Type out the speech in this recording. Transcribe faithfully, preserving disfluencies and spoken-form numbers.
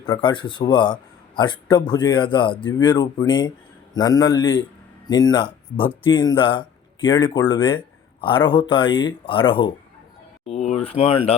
ಪ್ರಕಾಶಿಸುವ ಅಷ್ಟಭುಜೆಯಾದ ದಿವ್ಯರೂಪಿಣಿ ನನ್ನಲ್ಲಿ ನಿನ್ನ ಭಕ್ತಿಯಿಂದ ಕೇಳಿಕೊಳ್ಳುವೆ. ಅರಹು ತಾಯಿ ಅರಹು. ಕೂಷ್ಮಾಂಡ.